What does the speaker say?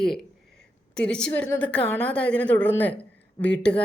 തിരിച്ചു വരുന്നത് കാണാതായതിനെ തുടർന്ന് വീട്ടുകാർ.